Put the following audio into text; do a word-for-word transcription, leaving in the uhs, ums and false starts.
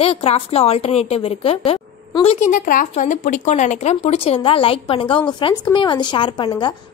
கிராஃப்டில் alternative இருக்குது. உங்களுக்கு இந்த கிராஃப்ட் வந்து பிடிக்கும்னு நினைக்கிறேன். பிடிச்சிருந்தா லைக் பண்ணுங்கள், உங்கள் ஃப்ரெண்ட்ஸ்க்குமே வந்து ஷேர் பண்ணுங்கள்.